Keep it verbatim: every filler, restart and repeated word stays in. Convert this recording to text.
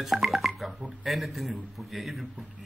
Word. You can put anything you put here. If you put.